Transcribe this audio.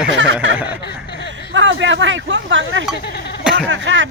เว้าแบบว่าให้ความหวังเลย บ่ค่ะคาด